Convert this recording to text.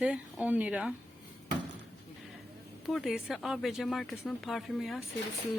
10 lira. Burada ise ABC markasının parfümü yağ serisinden.